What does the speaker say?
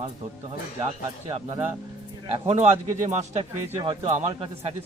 মাছ ধরতে হবে, যা খাচ্ছে আপনারা এখনও আজকে যে মাছটা খেয়েছে হয়তো আমার কাছে।